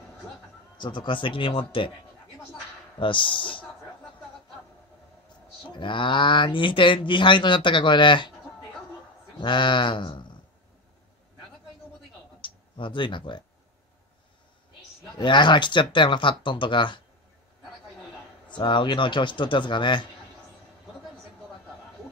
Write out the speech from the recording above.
ちょっとこれ責任持って。よし。あー、2点ビハインドになったか、これで。うん。まずいな、これ。いやー、ほら、来ちゃったよな、パットンとか。さあ、荻野今日ヒットってやつがね。